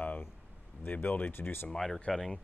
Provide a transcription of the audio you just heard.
The ability to do some miter cutting.